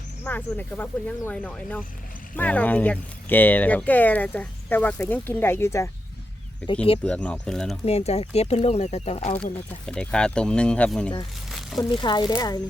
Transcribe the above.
มาสู่ไหนก็ว่าเพิ่นยังหน่วยหน่อยเนาะ มารอบนี้อยาก แก่เลยครับ อยากแก่แล้วจ้ะแต่ว่าก็ยังกินได้อยู่จ้ะ ไปกินเปลือกนอกเพิ่นแล้วเนาะ แม่นจ้ะเก็บเพิ่นลงแล้วก็ต้องเอาเพิ่นละจ้ะ ก็ได้ค่าต้มหนึงครับมื้อนี้ จ้ะ คนมีขายอยู่ได้อายนี่